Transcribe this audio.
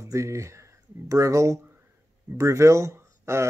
The Breville.